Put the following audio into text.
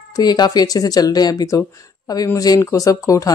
तो ये काफ़ी अच्छे से चल रहे हैं अभी। तो अभी मुझे इनको सबको उठा।